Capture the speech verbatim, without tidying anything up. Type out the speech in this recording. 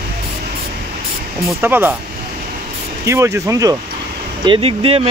ও মুস্তাফাদা, কি বলছি শুনছো? এদিক দিয়ে।